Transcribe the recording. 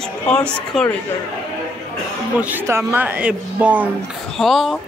پارس کاریدور، مجتمع بانک ها.